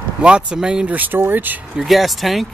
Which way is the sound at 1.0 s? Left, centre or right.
Right.